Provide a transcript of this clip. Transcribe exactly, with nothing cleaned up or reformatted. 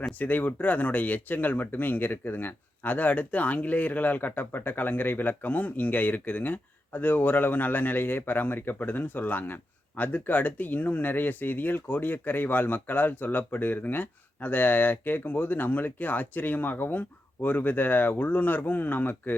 சிதைவுற்று அதனுடைய எச்சங்கள் மட்டுமே இங்கே இருக்குதுங்க. அதை அடுத்து ஆங்கிலேயர்களால் கட்டப்பட்ட கலங்கரை விளக்கமும் இங்கே இருக்குதுங்க. அது ஓரளவு நல்ல நிலையிலே பராமரிக்கப்படுதுன்னு சொல்லாங்க. அதுக்கு அடுத்து இன்னும் நிறைய செய்திகள் கோடியக்கரை வாழ் மக்களால் சொல்லப்படுகிறதுங்க. அதை கேட்கும்போது நம்மளுக்கே ஆச்சரியமாகவும் ஒருவித உள்ளுணர்வும் நமக்கு.